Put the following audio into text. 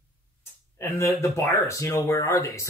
And the bars, you know, where are they?